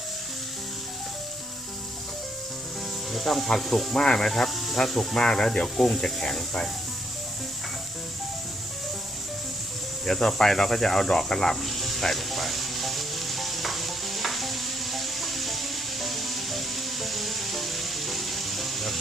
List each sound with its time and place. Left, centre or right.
3.1 s speech: centre
3.9 s speech: centre
4.3 s speech: centre
5.1 s speech: centre
5.6 s speech: centre
10.1 s speech: centre
11.6 s sizzle: centre